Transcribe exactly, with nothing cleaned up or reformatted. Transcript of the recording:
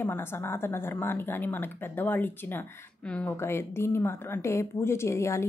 మన సనాతన ధర్మాన్ని కానీ మనకి పెద్దవాళ్ళు ఇచ్చిన ఒక దీన్ని మాత్రం అంటే పూజ చేయాలి.